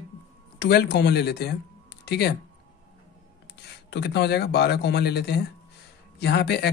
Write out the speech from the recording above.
12 common ले लेते हैं, ठीक है, तो कितना हो जाएगा, 12 कॉमन ले लेते हैं। यहाँ पे।